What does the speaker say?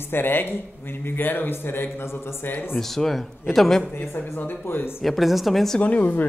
Easter egg, o inimigo era um easter egg nas outras séries. Isso é. E também tem essa visão depois. E a presença também de Sigourney Weaver.